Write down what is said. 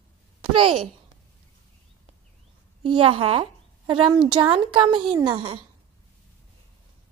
Pray. यह रमजान का महीना है।